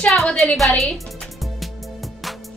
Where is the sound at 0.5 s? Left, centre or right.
Centre.